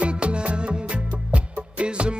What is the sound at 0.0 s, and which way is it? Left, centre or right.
Music, right.